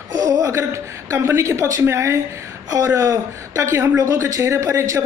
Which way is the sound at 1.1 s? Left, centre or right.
Right.